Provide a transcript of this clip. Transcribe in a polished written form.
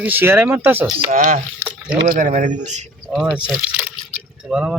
কি শিয়ারাই মারতাছস? না, নৌকা মেরে দিতেছি। ও আচ্ছা আচ্ছা, তো ভালো।